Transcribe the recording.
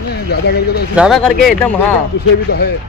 ज़्यादा करके तो ज़्यादा करके एकदम, हाँ। दूसरे भी तो है।